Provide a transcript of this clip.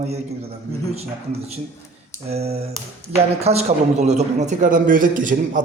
Gerek yok zaten video için yaptığımız için. Yani kaç kablomuz oluyor toplamda? Tekrardan bir özet geçelim.